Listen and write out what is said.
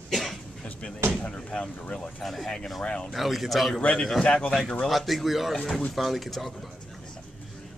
Has been the 800-pound gorilla kind of hanging around. Now we can talk about it. Are you ready to tackle that gorilla? I think we are, man. We finally can talk about it.